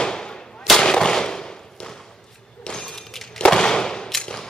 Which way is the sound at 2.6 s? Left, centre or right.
Centre.